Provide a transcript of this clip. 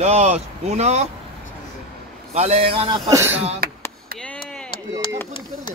2, 1. Vale, gana Javica. Bien.